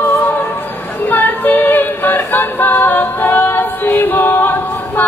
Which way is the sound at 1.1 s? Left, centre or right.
Left.